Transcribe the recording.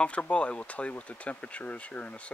Comfortable. I will tell you what the temperature is here in a second.